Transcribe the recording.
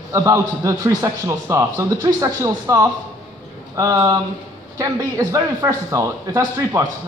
About the three-sectional staff. So the three-sectional staff is very versatile. It has three parts.